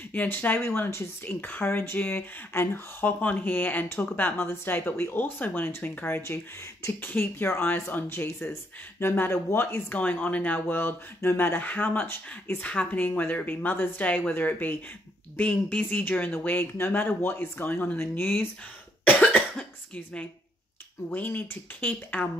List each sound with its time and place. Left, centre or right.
0.1 s speech: left
6.2 s speech: left
6.9 s speech: left
19.0 s cough: left
21.1 s speech: left